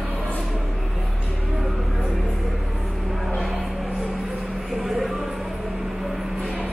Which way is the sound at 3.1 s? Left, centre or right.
Centre.